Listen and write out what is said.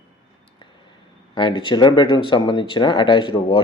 And children బెడ్రూమ్కి సంబంధించిన attached wash.